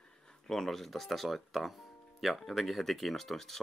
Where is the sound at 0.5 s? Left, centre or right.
Centre.